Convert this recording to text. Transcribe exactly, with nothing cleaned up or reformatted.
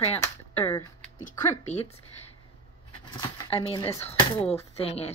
Cramp or the crimp beads. I mean, this whole thing is